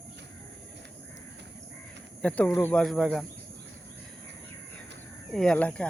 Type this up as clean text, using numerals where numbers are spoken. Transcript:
এত বড় বাঁশবাগান এই এলাকা।